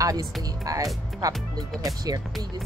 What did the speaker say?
Obviously, I probably would have shared previously.